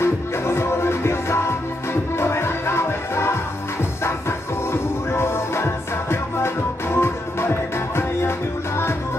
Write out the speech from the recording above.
Que esto solo empieza, mueve la cabeza, danza kuduro, balança é uma loucura, morena vem a meu lado.